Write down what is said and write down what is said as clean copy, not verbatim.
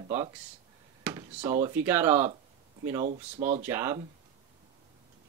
Bucks. So if you got a, you know, small job,